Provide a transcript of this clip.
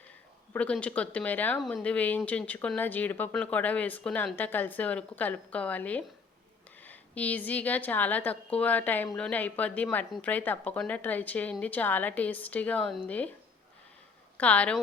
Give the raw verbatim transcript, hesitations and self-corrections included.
ఇప్పుడు కొంచెం కొత్తిమీర, ముందు వేయించి ఉంచుకున్న జీడిపప్పులు కూడా వేసుకుని అంతా కలిసే వరకు కలుపుకోవాలి. ఈజీగా చాలా తక్కువ టైంలోనే అయిపోద్ది మటన్ ఫ్రై. తప్పకుండా ట్రై చేయండి, చాలా టేస్టీగా ఉంది. కారం.